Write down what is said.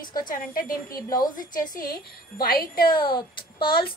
తీసుకొచ్చానంటే దీనికి బ్లౌజ్ ఇచ్చేసి white pearls.